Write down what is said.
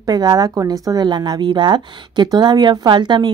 Pegada con esto de la Navidad, que todavía falta, amigas.